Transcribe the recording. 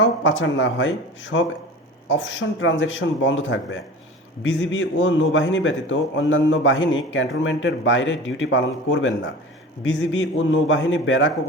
পাচার না হয়, সব অফশোর ট্রানজ্যাকশন বন্ধ থাকবে। বিজিবি ও নৌবাহিনী ব্যতীত অন্যান্য বাহিনী ক্যান্টনমেন্টের বাইরে ডিউটি পালন করবেন না। বিজিবি ও নৌবাহিনী ব্যারাক ও।